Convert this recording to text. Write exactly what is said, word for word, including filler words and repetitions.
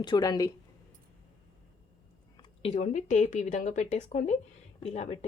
చూడండి. ఇదిగోండి, టేప్ ఈ విధంగా పెట్టేసుకోండి. ఇలా పెట్టే.